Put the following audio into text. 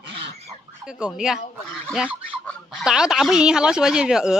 这个狗，你看，你看，打又打不赢，还老喜欢去惹。